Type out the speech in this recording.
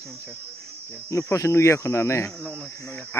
Nuk pho se nukya khuna ne? Nukya.